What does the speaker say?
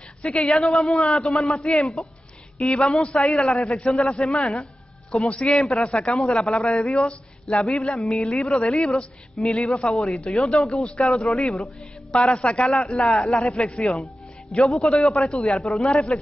Así que ya no vamos a tomar más tiempo y vamos a ir a la reflexión de la semana. Como siempre, la sacamos de la palabra de Dios, la Biblia, mi libro de libros, mi libro favorito. Yo no tengo que buscar otro libro para sacar la reflexión. Yo busco otro libro para estudiar, pero una reflexión.